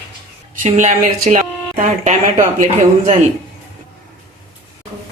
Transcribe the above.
शिमला मिरचीला आता टॅमॅटो आपले ठेवून झाले.